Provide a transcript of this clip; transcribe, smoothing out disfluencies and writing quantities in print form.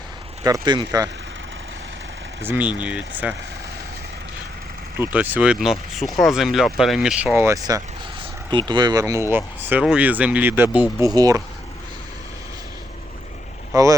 Картинка змінюється. Тут ось видно, суха земля перемішалася. Тут вивернуло сирої землі, де був бугор. Але